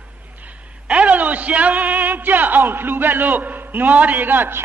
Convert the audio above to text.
အဲ့လိုလျှံကျအောင်လှူခဲ့လို့ နွားတွေက